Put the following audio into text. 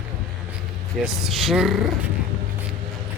Jest szrrr.